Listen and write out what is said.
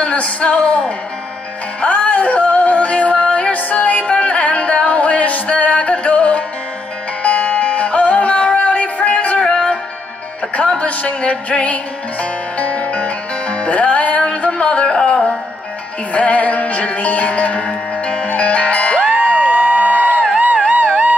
In the snow, I hold you while you're sleeping, and I wish that I could go. All my rowdy friends are out accomplishing their dreams, but I am the mother of Evangeline.